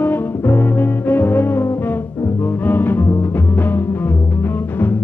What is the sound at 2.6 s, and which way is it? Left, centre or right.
Music, left.